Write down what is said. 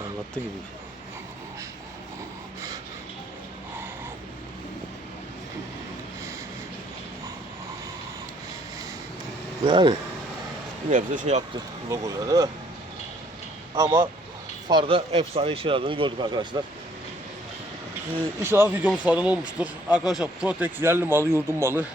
Anlattı gibi. Yani yine bize şey yaptı logoyu, değil mi? Ama farda efsane işe yaradığını gördük arkadaşlar. İnşallah videomuz faydalı olmuştur. Arkadaşlar, Protex yerli malı, yurdun malı.